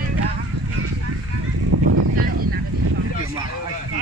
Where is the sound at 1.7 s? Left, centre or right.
Right.